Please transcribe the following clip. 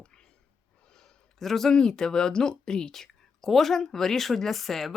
Зрозумійте ви одну річ. Кожен вирішує для себе.